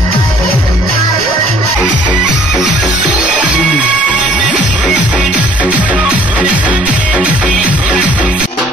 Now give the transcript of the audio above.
(no speech)